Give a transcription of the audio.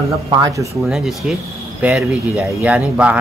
मतलब 5 उसूल हैं जिसकी पैरवी की जाएगी, यानी।